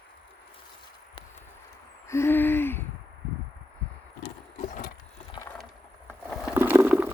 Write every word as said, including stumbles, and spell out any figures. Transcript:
เฮ้ย